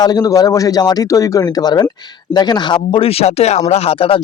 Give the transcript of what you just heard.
তাহলে কিন্তু ঘরে বসে এই জামাটি তৈরি করে নিতে পারবেন। দেখেন হাফ বডির সাথে আমরা হাতাটা।